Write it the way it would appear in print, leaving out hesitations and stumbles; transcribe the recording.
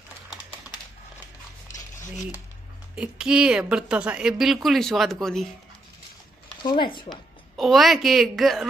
भाई, ये के है बरता सा, ये बिल्कुल ही स्वाद कोनी। होवे स्वाद। ओए के।